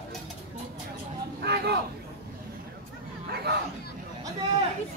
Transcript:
아이고! 아이고! 안 돼!